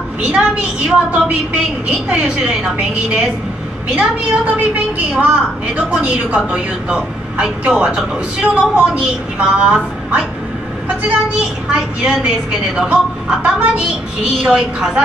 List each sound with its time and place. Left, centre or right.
0.2 s a woman's voice: centre